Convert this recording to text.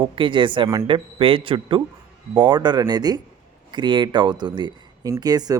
Okay చేసామంటే page చుట్టూ border అనేది క్రియేట్ అవుతుంది. In case